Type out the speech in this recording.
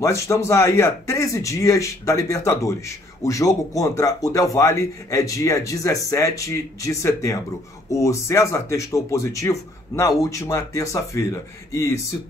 Nós estamos aí há 13 dias da Libertadores. O jogo contra o Del Valle é dia 17 de setembro. O César testou positivo na última terça-feira. E se